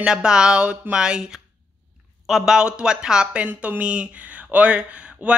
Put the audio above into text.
About what happened to me or